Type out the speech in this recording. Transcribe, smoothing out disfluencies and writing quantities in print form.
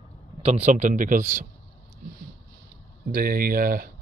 Done something, because the